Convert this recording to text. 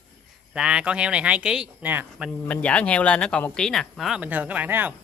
Là con heo này 2 kg nè, mình dở con heo lên nó còn 1 kg nè. Đó, bình thường các bạn thấy không?